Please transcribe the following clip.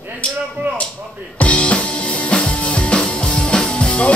Jeďme naplno, chlapi.